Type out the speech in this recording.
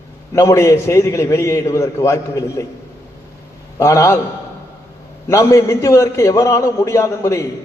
நம்முடைய செய்திகளை வெளியிடுவதற்கு வாய்ப்புகள் இல்லை. ஆனால் நம்மை மிஞ்சுவதற்கு எவராலும் முடியாது என்பதை.